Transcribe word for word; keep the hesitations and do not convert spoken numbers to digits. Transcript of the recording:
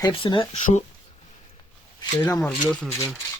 Hepsine şu şeyden var biliyorsunuz yani.